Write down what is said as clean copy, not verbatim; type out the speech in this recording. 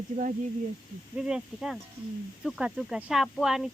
भाजी वेगळी असते. वेगळी असते का? चुका चुका शापू आणि.